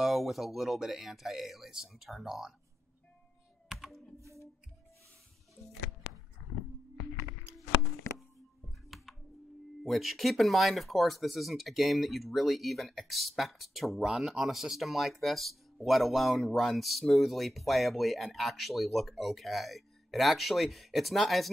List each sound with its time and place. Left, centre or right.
0.0 s speech: centre
3.6 s computer keyboard: centre
8.8 s music: centre
9.8 s speech: centre
14.0 s speech: centre